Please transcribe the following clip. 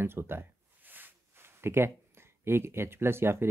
होता है, ठीक है, एक H+ या फिर।